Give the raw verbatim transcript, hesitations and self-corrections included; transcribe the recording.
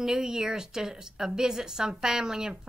New Year's to uh, visit some family and